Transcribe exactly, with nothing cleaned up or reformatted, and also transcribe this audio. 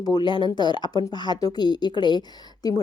बोलल्यानंतर आपण पाहतो की इकडे ती.